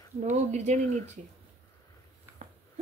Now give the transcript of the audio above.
No, गिर जानी नीचे।